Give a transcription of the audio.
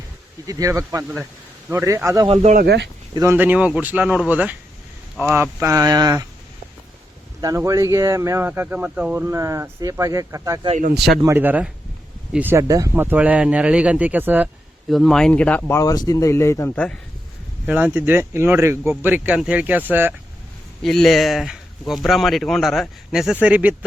ಇದ್ದಿದ್ದು ಹೇಳ್ಬೇಕಪ್ಪ ಅಂತಂದ್ರೆ ನೋಡ್ರಿ, ಅದ ಹೊಲದೊಳಗೆ ಇದೊಂದು ನೀವು ಗುಡ್ಸ್ಲಾ ನೋಡ್ಬೋದ. ದನಗಳಿಗೆ ಮೇವು ಹಾಕಾಕ ಮತ್ತು ಅವ್ರನ್ನ ಸೇಫಾಗಿ ಕಟ್ಟಾಕ ಇಲ್ಲೊಂದು ಶೆಡ್ ಮಾಡಿದಾರೆ. ಈ ಶೆಡ್ ಮತ್ತು ಒಳ್ಳೆ ನೆರಳಿಗಂತ ಕೆಲಸ. ಇದೊಂದು ಮಾವಿನ ಗಿಡ ಭಾಳ ವರ್ಷದಿಂದ ಇಲ್ಲೇ ಐತಂತ ಹೇಳಂತಿದ್ವಿ. ಇಲ್ಲಿ ನೋಡ್ರಿ, ಗೊಬ್ಬರಕ್ಕೆ ಅಂತ ಹೇಳಿ ಕೆಲಸ ಇಲ್ಲೇ ಗೊಬ್ಬರ ಮಾಡಿ ಇಟ್ಕೊಂಡಾರ. ನೆಸೆಸರಿ ಬಿತ್ತ.